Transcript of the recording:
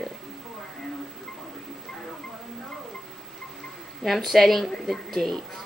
Now I'm setting the date.